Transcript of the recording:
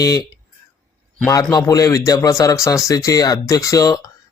महात्मा फुले विद्याप्रसारक संस्थेचे अध्यक्ष.